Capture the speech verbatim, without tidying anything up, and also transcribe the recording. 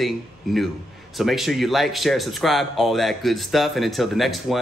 New. So make sure you like, share, subscribe, all that good stuff. And until the next one.